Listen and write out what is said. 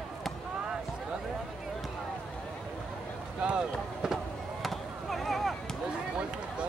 Go. This boyfriend.